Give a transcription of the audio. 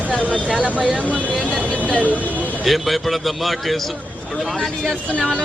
Sir, మాకు చాలా భయంగా ఉంది, ఏం జరిగిద్దని. ఏం భయపడద్దమ్మా, కేసు చేసుకునే వాళ్ళు.